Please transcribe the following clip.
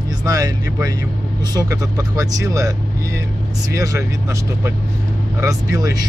Не знаю, либо кусок этот подхватило, и свежее видно, что разбило еще.